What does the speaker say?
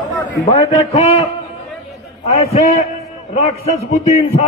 भाई देखो, ऐसे राक्षस बुद्धि इंसान।